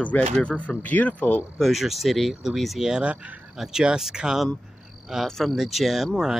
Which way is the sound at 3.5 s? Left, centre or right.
Centre.